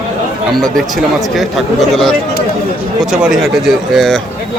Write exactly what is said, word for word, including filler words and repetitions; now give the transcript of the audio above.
আমরা দেখছিলাম আজকে ঠাকুরগাঁ জেলার খোঁচাবাড়ি হাটে যে আহ,